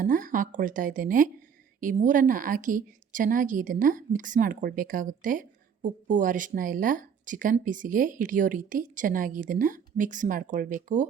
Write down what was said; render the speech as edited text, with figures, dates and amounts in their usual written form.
ಹಾಕ್ಕೊಳ್ತಾ ಇದ್ದೇನೆ. ಈ ಮೂರನ್ನು ಹಾಕಿ ಚೆನ್ನಾಗಿ ಇದನ್ನು ಮಿಕ್ಸ್ ಮಾಡ್ಕೊಳ್ಬೇಕಾಗುತ್ತೆ. ಉಪ್ಪು, ಅರಿಶಿನ ಎಲ್ಲ ಚಿಕನ್ ಪೀಸಿಗೆ ಹಿಡಿಯೋ ರೀತಿ ಚೆನ್ನಾಗಿ ಇದನ್ನು ಮಿಕ್ಸ್ ಮಾಡ್ಕೊಳ್ಬೇಕು.